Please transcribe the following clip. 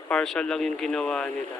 Partial lang yung ginawa nila.